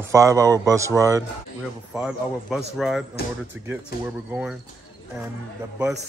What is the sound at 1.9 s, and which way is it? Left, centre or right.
Speech, centre.